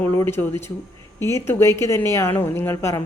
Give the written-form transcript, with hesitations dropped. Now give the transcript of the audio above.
അവളോട് ചോദിച്ചു, ഈ തുകയ്ക്ക് തന്നെയാണോ നിങ്ങൾ പറമ്പ്?